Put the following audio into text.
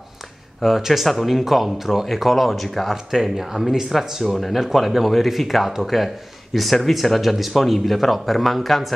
C'è stato un incontro Ecologica Artemia Amministrazione nel quale abbiamo verificato che il servizio era già disponibile, però per mancanza